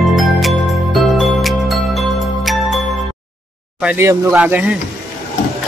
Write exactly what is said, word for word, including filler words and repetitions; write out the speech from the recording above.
पहले हम लोग आ गए हैं।